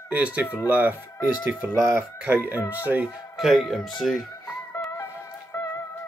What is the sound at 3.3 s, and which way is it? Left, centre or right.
Speech, centre.